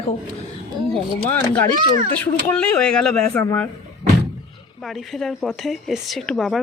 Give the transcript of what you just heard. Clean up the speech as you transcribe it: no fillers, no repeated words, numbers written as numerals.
ভগবান, গাড়ি চলতে শুরু করলেই হয়ে গেল ব্যাস আমার। বাড়ি ফেরার পথে এসছে একটু বাবার।